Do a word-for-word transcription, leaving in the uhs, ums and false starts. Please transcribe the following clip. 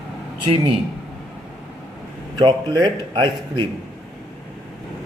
চিনি, chocolate ice cream.